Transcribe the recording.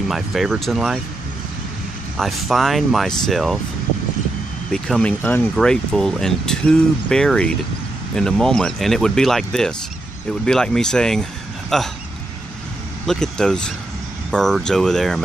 My favorites in life, I find myself becoming ungrateful and too buried in the moment. And it would be like this. It would be like me saying, look at those birds over there,